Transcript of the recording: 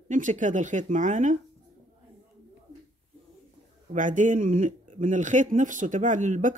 نمسك هذا الخيط معانا، وبعدين من الخيط نفسه تبع البكرة.